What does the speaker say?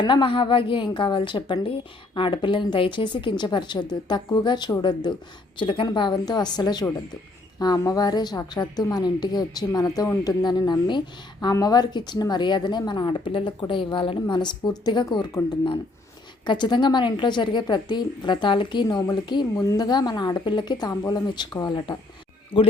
కన్నా మహాభాగ్యం ఏం కావాలి చెప్పండి? ఆడపిల్లల్ని దయచేసి కించపరచొద్దు, తక్కువగా చూడొద్దు, చులకన భావంతో అస్సలు చూడొద్దు. ఆ అమ్మవారే సాక్షాత్తు మన ఇంటికి వచ్చి మనతో ఉంటుందని నమ్మి ఆ అమ్మవారికి ఇచ్చిన మర్యాదనే మన ఆడపిల్లలకు కూడా ఇవ్వాలని మనస్ఫూర్తిగా కోరుకుంటున్నాను. ఖచ్చితంగా మన ఇంట్లో జరిగే ప్రతి వ్రతాలకి, నోములకి ముందుగా మన ఆడపిల్లకి తాంబూలం ఇచ్చుకోవాలట. గుడి.